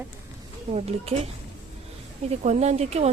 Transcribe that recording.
ನೋಡಲಿಕ್ಕೆ. ಇದಕ್ಕೆ ಒಂದೊಂದಕ್ಕೆ.